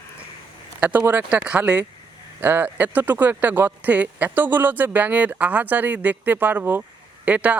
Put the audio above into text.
এত বড় একটা খালে এতটুকু একটা গর্তে এতগুলো যে ব্যাঙের আহাজারি দেখতে পারবো, এটা।